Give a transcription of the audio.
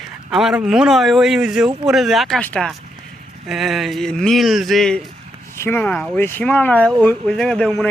আমার মনে হয় ওই যে উপরে যে আকাশটা নীল যে সীমানা, ওই সীমানা ওই জায়গাতে মনে।